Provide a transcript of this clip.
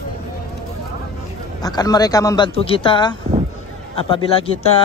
Akan mereka membantu kita apabila kita